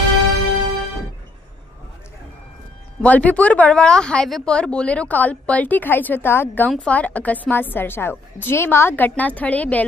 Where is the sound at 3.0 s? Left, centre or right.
Centre.